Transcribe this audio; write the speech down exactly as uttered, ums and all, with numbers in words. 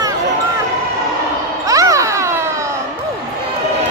Ah!